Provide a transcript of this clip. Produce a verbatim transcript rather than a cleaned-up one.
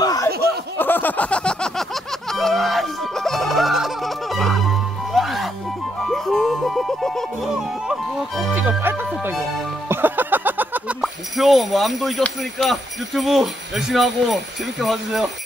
와, 꼭지가 빨갛었다 이거. 목표 뭐 암도 이겼으니까 유튜브 열심히 하고 재밌게 봐주세요.